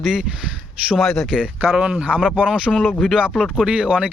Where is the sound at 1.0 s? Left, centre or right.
Centre.